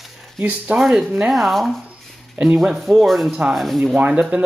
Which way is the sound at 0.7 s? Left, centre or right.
Right.